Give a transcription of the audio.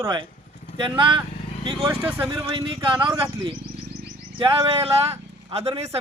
आहे. त्यांना ही गोष्ट समीरभाईंनी कानावर घातली. त्यावेळेला आदरणीय.